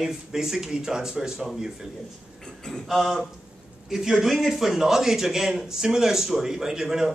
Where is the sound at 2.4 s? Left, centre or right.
Centre.